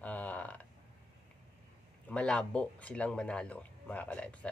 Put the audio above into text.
Malabo silang manalo, mga ka-lifestyle.